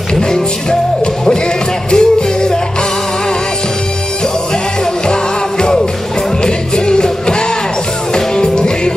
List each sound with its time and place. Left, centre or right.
0.1 s music: centre
1.9 s music: centre
5.6 s music: centre